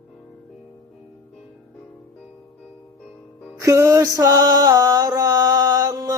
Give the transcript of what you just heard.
그 사랑.